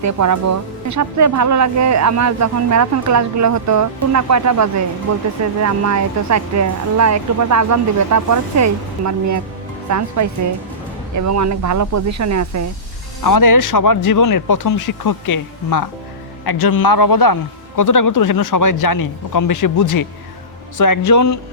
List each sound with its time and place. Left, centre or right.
0.0 s speech: right
13.2 s speech: left